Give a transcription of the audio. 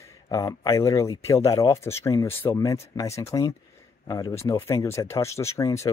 I literally peeled that off. The screen was still mint, nice and clean. There was no fingers had touched the screen, so